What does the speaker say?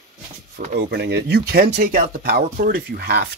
for opening it. You can take out the power cord if you have